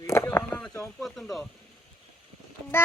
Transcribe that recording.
Video ഓണാണ്. ചുമപ്പ് കത്തുണ്ടോ?